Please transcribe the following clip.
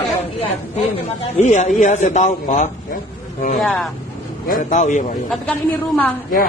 Iya, saya tahu, Pak. Ya. Saya tahu, iya, Pak. Iya. Tapi kan ini rumah. Ya.